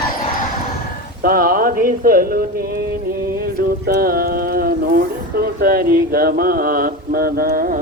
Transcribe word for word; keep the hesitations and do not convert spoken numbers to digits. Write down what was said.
ಸಾಧಿಸಲು ನೀ ನೀಡುತ್ತ ನುಡಿಸು ಸರಿಗಮಾತ್ಮದ.